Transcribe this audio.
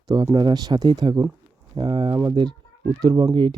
তো আপনারা সাথেই থাকুন। আমাদের উত্তরবঙ্গে এটি।